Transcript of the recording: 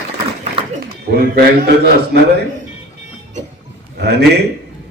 फुल पॅन्टच असणार आहे आणि.